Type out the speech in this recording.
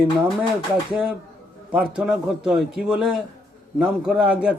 নামের কাছে প্রার্থনা করতে হয়। কি বলে? নাম করার আগে।